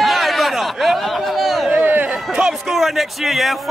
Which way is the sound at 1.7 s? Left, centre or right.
Right.